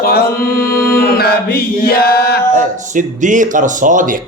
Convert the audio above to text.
নাবিয়্যা। Siddique আর Sadiq.